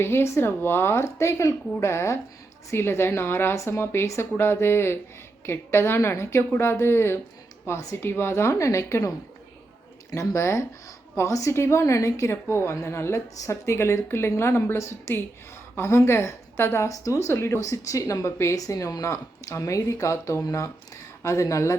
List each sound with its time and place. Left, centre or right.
0.0 s a woman's voice: left